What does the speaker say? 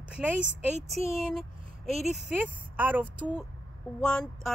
Placed 1885th out of 2 1.